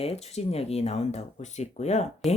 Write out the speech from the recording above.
추진력이 나온다고 볼 수 있고요.